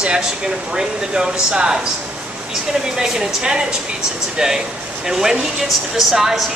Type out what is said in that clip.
Actually going to bring the dough to size. He's going to be making a 10-inch pizza today, and when he gets to the size he